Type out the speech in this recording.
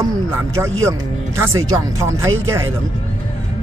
Làm cho ý較細張，睇唔睇cái này lận.